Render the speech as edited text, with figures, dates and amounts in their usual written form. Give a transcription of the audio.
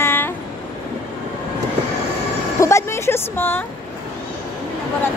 Hubad mo yung shoes mo.